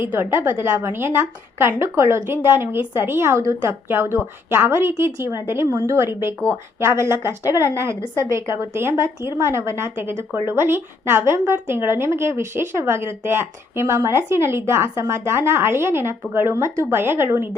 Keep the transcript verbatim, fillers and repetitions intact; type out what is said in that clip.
ದೊಡ್ಡ ಬದಲಾವಣೆಯನ್ನು ಕಂಡುಕೊಳ್ಳೋದ್ರಿಂದ ನಿಮಗೆ ಸರಿ ಯಾವುದು, ತಪ್ಪು ಯಾವುದು, ಯಾವ ರೀತಿ ಜೀವನದಲ್ಲಿ ಮುಂದುವರಿಬೇಕು, ಯಾವೆಲ್ಲ ಕಷ್ಟಗಳನ್ನು ಎದುರಿಸಬೇಕಾಗುತ್ತೆ ಎಂಬ ತೀರ್ಮಾನವನ್ನು ತೆಗೆದುಕೊಳ್ಳುವಲ್ಲಿ ನವೆಂಬರ್ ತಿಂಗಳು ನಿಮಗೆ ವಿಶೇಷವಾಗಿರುತ್ತೆ. ನಿಮ್ಮ ಮನಸ್ಸಿನಲ್ಲಿದ್ದ ಅಸಮಾಧಾನ, ಹಳೆಯ ನೆನಪುಗಳು ಮತ್ತು ಭಯಗಳು.